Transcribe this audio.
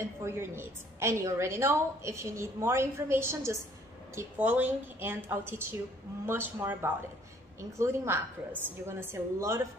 And for your needs. And you already know, if you need more information, just keep following and I'll teach you much more about it, including macros. You're gonna see a lot of